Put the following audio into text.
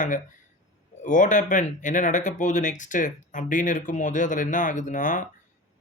What happen, என்ன நடக்க போகுது நெக்ஸ்ட்டு அப்படின்னு இருக்கும்போது அதில் என்ன ஆகுதுன்னா,